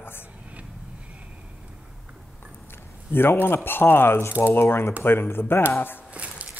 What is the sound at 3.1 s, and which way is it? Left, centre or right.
Speech, left.